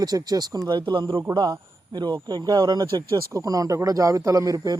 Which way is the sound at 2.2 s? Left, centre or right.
Right.